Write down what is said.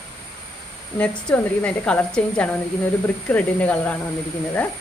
Next വന്നിരിക്കുന്നത് അതിന്റെ colour change ആണ് വന്നിരിക്കുന്നത്. ഒരു ബ്രിക്ക് റെഡിന്റെ കളറാണ് വന്നിരിക്കുന്നത്.